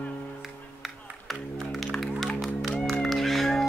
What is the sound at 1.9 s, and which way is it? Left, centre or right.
Music, centre.